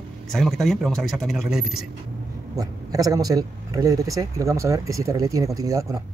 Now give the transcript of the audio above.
Sabemos que está bien, pero vamos a revisar también el relé de PTC. Bueno, acá sacamos el relé de PTC y lo que vamos a ver es si este relé tiene continuidad o no.